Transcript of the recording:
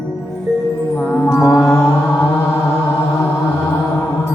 মা।